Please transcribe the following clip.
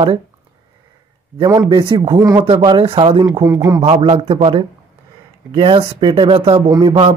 যেমন বেশি ঘুম হতে পারে, সারাদিন ঘুম ঘুম ভাব লাগতে পারে, গ্যাস, পেটে ব্যথা, বমি ভাব।